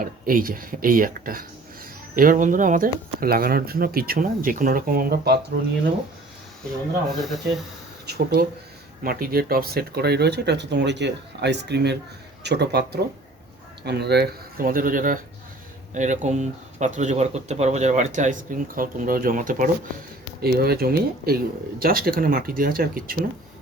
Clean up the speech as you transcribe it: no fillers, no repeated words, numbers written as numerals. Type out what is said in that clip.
আর এই যে এই একটা। এবার বন্ধুরা আমাদের লাগানোর জন্য কিছু না, যে কোনো রকম আমরা পাত্র নিয়ে নেব। এই বন্ধুরা আমাদের কাছে ছোট মাটি দিয়ে টব সেট করাই রয়েছে। এটা হচ্ছে তোমার ওই যে আইসক্রিমের ছোট পাত্র। আমাদের তোমাদেরও যারা এরকম পাত্র জোগাড় করতে পারবো, যারা বাড়িতে আইসক্রিম খাও তোমরাও জমাতে পারো। এইভাবে জমিয়ে এই জাস্ট এখানে মাটি দেওয়া আছে, আর কিচ্ছু না।